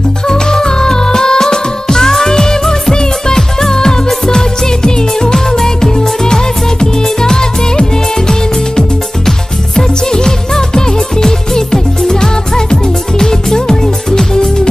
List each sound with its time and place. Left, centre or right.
0.3 s music: left